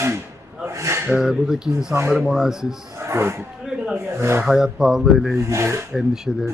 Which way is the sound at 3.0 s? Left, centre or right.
Right.